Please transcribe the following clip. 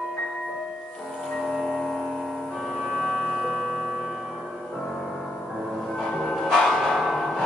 (no speech)